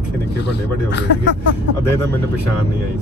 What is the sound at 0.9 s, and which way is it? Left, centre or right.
Speech, left.